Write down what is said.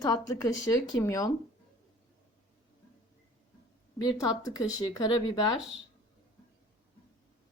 Tatlı kaşığı kimyon, 1 tatlı kaşığı karabiber.